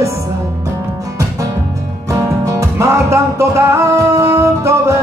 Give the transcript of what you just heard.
Ma tanto tanto.